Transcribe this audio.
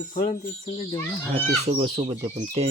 फळ ते संगत देऊ ना. हा, ते सगळं सोबत आहे, पण ते.